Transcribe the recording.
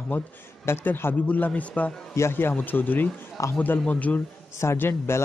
Ahmad, doctor Habibullah Misbah, Yahya Ahmad Chowdhury, Ahmad Al Manjur, sergeant Belal.